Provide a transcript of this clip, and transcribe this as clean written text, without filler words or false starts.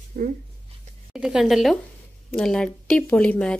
ഇത് കണ്ടല്ലോ, നല്ല അടിപൊളി മാറ്റ്.